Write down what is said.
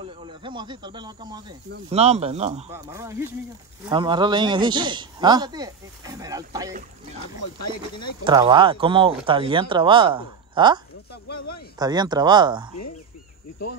O le hacemos así, tal vez lo sacamos así. No, hombre, no. Amarrarla en el hitch. ¿Ah? Mira el talle, mira como el talle que tiene ahí. Trabada, ¿cómo? Está bien trabada. ¿Ah? Está bien trabada. ¿Sí? Y todo.